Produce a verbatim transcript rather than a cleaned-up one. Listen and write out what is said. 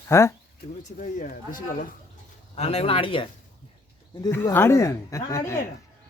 হ্যাঁ। এগুলো হচ্ছে তো ইয়া, দেশি কলা। আর না, এগুলো আড়িয়া। কিন্তু এদিকে আড়ি জানে।